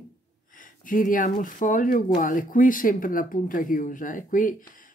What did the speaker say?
Giriamo il foglio uguale, qui sempre la punta chiusa e qui.